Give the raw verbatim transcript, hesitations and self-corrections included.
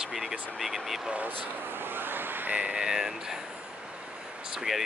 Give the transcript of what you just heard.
To get some vegan meatballs and spaghetti.